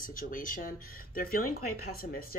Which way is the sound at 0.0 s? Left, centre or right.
Left.